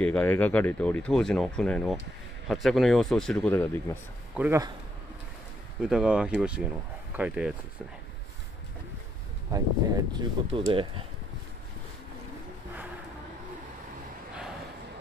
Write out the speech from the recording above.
景が描かれており、当時の船の発着の様子を知ることができます。これが歌川広重の描いたやつですね。はい、ということで。